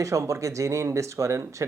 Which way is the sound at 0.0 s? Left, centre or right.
Right.